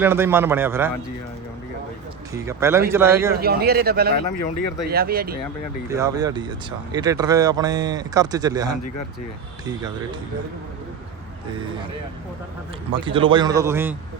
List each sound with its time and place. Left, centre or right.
0.0 s speech: centre
2.3 s speech: centre
3.4 s speech: right
5.9 s speech: centre
12.9 s speech: centre